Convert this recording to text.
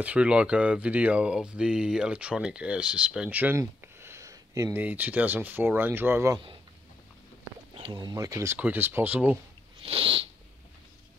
Through like a video of the electronic air suspension in the 2004 Range Rover. I'll make it as quick as possible.